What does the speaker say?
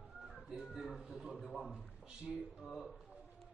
De luptători, de oameni. Și